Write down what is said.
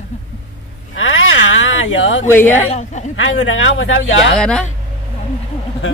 À, vợ quỳ á. Hai người đàn ông mà sao vợ? Vợ rồi đó.